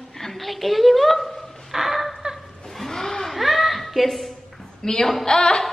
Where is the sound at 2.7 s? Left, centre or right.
Centre.